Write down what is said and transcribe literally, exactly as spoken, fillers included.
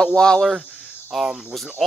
Waller um, was an